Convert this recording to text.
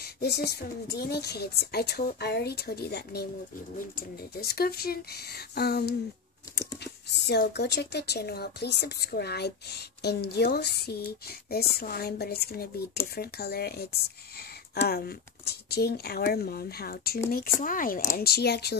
This is from DNA Kids. I already told you that name will be linked in the description. So go check that channel out. Please subscribe, and you'll see this slime, but it's going to be different color. It's teaching our mom how to make slime, and she actually